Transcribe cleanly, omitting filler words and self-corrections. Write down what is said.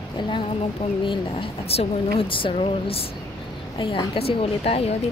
Kailangan mong pumila at sumunod sa rules. Ayan, kasi huli tayo.